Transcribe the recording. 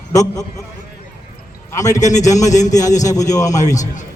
Doctor આંબેડકરની જન્મ જયંતિ આજે સાહેબ ઉજવવામાં આવી છે.